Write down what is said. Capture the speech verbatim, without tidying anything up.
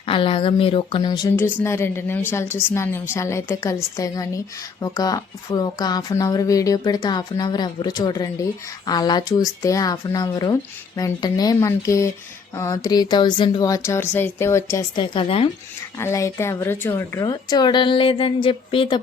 అలాగా మీరు ఒక్క నిమిషం చూసినా, రెండు నిమిషాలు చూసినా నిమిషాలు అయితే కలుస్తాయి. కానీ ఒక ఒక half an hour video పెడితే half an hour ఎవరు చూడరండి. అలా చూస్తే half an hour వెంటనే మనకి three thousand watch hours అయితే వచ్చేస్తాయి కదా. అలా అయితే ఎవరు చూడరు. చూడలేదని చెప్పి.